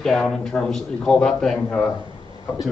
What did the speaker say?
Down in terms, you call that thing up to